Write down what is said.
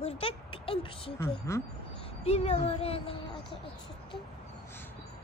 Burada en küçüğü. Hı. Bilmiyorum oraya ne açtım.